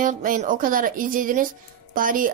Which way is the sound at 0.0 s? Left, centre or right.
Right.